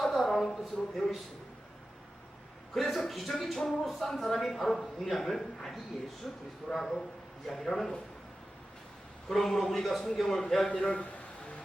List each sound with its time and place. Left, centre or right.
0.0 s a sound: centre
0.5 s a man's voice: centre
2.7 s a man's voice: centre
9.3 s a man's voice: centre
10.8 s a man's voice: left